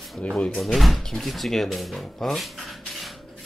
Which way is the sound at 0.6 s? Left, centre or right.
Centre.